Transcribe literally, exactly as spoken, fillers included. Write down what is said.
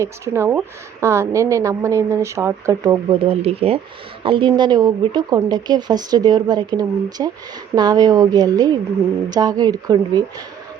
Next ನಾವು ನಿನ್ನೆ ನಮ್ಮ ಮನೆಯಿಂದಲೇ ಶಾರ್ಟ್ಕಟ್ ಹೋಗ್ಬೋದು ಅಲ್ಲಿಗೆ. ಅಲ್ಲಿಂದಲೇ ಹೋಗ್ಬಿಟ್ಟು ಕೊಂಡಕ್ಕೆ ಫಸ್ಟ್ ದೇವ್ರು ಬರೋಕ್ಕಿಂತ ಮುಂಚೆ ನಾವೇ ಹೋಗಿ ಅಲ್ಲಿ ಜಾಗ ಹಿಡ್ಕೊಂಡ್ವಿ.